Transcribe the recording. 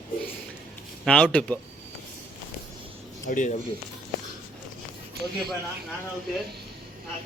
நான் அவுட்டு இப்போ. அப்படியே அப்படியே. ஓகேப்பா, நான் அவுட்டு. நான்.